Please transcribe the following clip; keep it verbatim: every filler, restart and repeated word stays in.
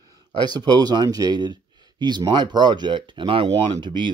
I suppose I'm jaded. He's my project, and I want him to be